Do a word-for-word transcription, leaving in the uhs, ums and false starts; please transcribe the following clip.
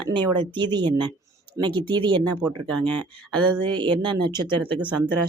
இன்னையோட தீதி என்ன, இன்னைக்கு தீதி என்ன போட்டிருக்காங்க, அதாவது என்ன நட்சத்திரத்துக்கு சந்திரா.